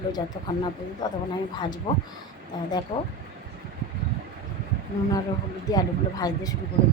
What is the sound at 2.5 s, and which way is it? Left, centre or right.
Speech, centre.